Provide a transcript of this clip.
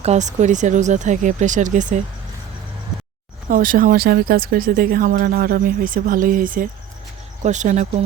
কাজ করেছে, রোজা থাকে, প্রেশার গেছে। অবশ্য আমার স্বামী কাজ করেছে দেখে আমার না আরামই হয়েছে, ভালোই হয়েছে, কষ্ট না কম।